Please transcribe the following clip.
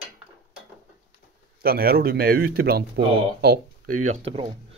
Den här har du med ut ibland på. Ja. Ja, det är ju jättebra.